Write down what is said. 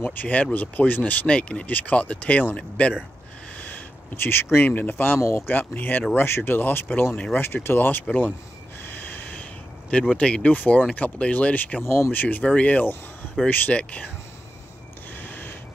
What she had was a poisonous snake, and it just caught the tail and it bit her. And she screamed, and the farmer woke up, and he had to rush her to the hospital, and they rushed her to the hospital and did what they could do for her. And a couple days later, she come home, and she was very ill, very sick.